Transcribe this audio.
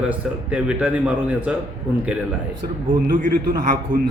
त्या विटाने मारून याचा खून केलेला आहे. सर, भोंदूगिरीतून हा खून.